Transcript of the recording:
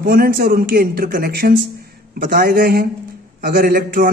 Components और उनके interconnections बताए गए हैं। अगर इलेक्ट्रॉनिक।